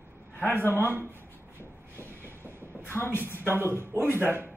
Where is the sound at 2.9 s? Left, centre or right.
Left.